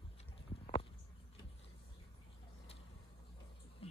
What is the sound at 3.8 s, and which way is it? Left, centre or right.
Music, left.